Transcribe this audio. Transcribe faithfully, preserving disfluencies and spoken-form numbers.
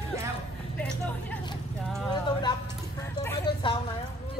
Để tôi Để tôi đập. Tôi mấy cái sau này.